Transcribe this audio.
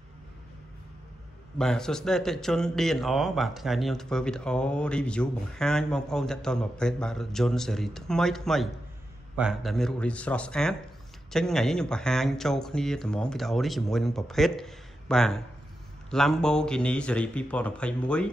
បាទសួស្តីអតិថិជន DNR បាទថ្ងៃនេះខ្ញុំធ្វើវីដេអូ review បង្ហាញបងប្អូនទាក់ទងប្រភេទបាទរថយន្តស៊េរីថ្មីថ្មីបាទដែលមានរូបរាងស្រស់ស្អាត។អញ្ចឹងថ្ងៃនេះខ្ញុំបង្ហាញចូលគ្នាត្មងវីដេអូនេះជាមួយនឹងប្រភេទបាទ Lamborghini ស៊េរី2021។